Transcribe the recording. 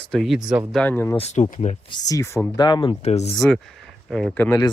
Стоїть завдання наступне: всі фундаменти з каналізацією.